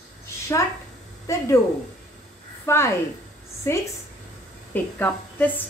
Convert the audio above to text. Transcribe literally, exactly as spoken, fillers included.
Shut the door. Five, six, pick up the